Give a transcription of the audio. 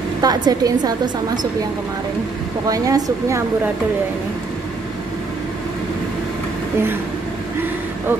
Tak jadiin satu sama sup yang kemarin. Pokoknya supnya amburadul ya ini. Ya.